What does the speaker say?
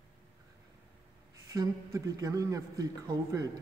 Since the beginning of the COVID